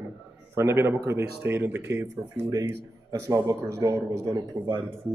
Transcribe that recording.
For Nabi Abu Bakr, they stayed in the cave for a few days. Asma Bakr's daughter was the one who provided food.